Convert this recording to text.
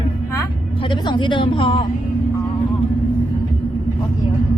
ฮะ เขาจะไปส่งที่เดิมพอ อ๋อ โอเคโอเค